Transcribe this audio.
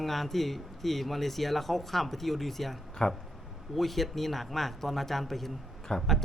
งานที่มาเลเซียแล้วเขาข้ามไปที่อินโดนีเซีย ครับ โอ้ยเคสนี้หนักมากตอนอาจารย์ไปเห็น ครับ อาจ